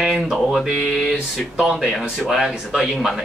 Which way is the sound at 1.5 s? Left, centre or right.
Centre.